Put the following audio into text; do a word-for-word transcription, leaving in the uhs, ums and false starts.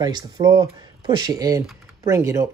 Face the floor, push it in, bring it up.